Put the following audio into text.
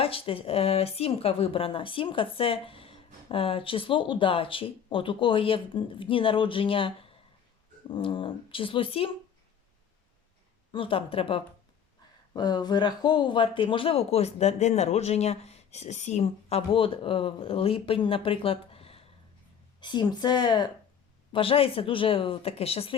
Бачите, сімка вибрана. Сімка — це число удачі. От у кого є в дні народження число 7, ну, там треба вираховувати, можливо, у когось день народження 7, або липень, наприклад, 7. Це вважається дуже таке щасливе.